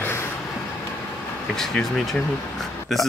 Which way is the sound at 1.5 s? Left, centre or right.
Centre.